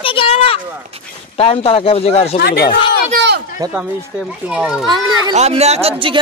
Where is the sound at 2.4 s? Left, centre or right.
Left.